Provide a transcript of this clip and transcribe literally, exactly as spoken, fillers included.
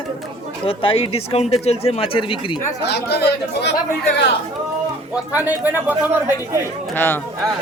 তো তাই ডিসকাউন্টে চলছে মাছের বিক্রি। কথা নেই কই না, কথা মারবে। হ্যাঁ।